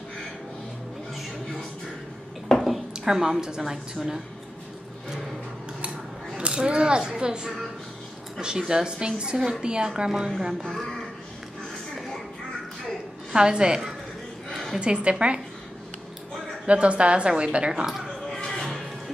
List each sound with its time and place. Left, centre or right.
2.9 s a woman's voice: centre
6.4 s a woman's voice: right
10.6 s speech: centre
13.3 s a woman's voice: right
14.5 s a sound: centre
14.8 s a woman's voice: right
16.6 s a woman's voice: right
18.3 s music: centre